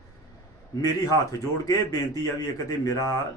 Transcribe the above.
میری ہتھ جوڑ کے بینتی آ وی اک تے میرا۔